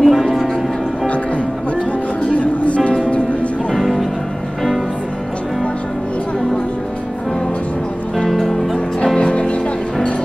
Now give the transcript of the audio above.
あ、うん、元々好きっていうか。